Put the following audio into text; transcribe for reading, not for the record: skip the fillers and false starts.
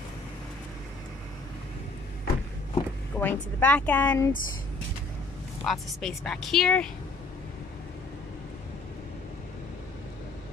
Going to the back end, lots of space back here.